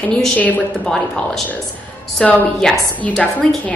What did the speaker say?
Can you shave with the body polishes? So yes, you definitely can.